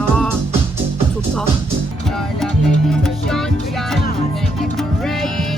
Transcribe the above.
아, 좋다.